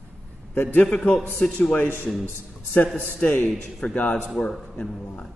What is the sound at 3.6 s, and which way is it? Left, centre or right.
Speech, centre.